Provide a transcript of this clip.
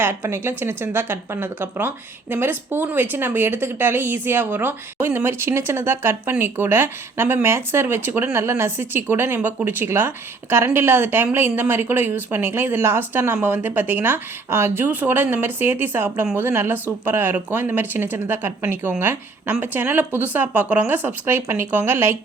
Add பண்ணிக்கலாம். சின்ன சின்னதாக கட் பண்ணதுக்கப்புறம் இந்த மாதிரி ஸ்பூன் வச்சு நம்ம எடுத்துக்கிட்டாலே ஈஸியாக வரும். இந்த மாதிரி சின்ன சின்னதாக கட் பண்ணி கூட நம்ம மேட்சர் வச்சு கூட நல்லா நசிச்சு கூட நம்ம குடிச்சிக்கலாம். கரண்ட் இல்லாத டைமில் இந்த மாதிரி கூட யூஸ் பண்ணிக்கலாம். இது லாஸ்ட்டாக நம்ம வந்து பார்த்திங்கன்னா ஜூஸோடு இந்த மாதிரி சேர்த்தி சாப்பிடும்போது நல்லா சூப்பராக இருக்கும். இந்த மாதிரி சின்ன சின்னதாக கட் பண்ணிக்கோங்க. நம்ம சேனலை புதுசாக பார்க்குறவங்க சப்ஸ்கிரைப் பண்ணிக்கோங்க, லைக்.